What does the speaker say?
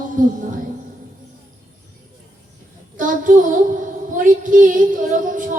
সম্ভব নয়। তদ্রূপ পরীক্ষিত ওরকম।